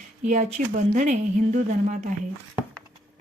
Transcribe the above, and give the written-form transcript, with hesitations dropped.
याची बंधने हिंदू धर्मात आहेत.